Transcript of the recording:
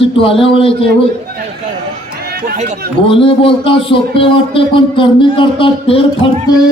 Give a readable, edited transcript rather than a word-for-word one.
टोल्या वळायचे होय. बोले बोलता सोपे वाटते, पण करणी करता टेर फटते.